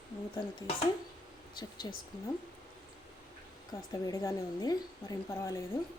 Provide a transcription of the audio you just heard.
మూతను తీసి చెక్ చేసుకుందాం. కాస్త వేడిగానే ఉంది, మరేం పర్వాలేదు.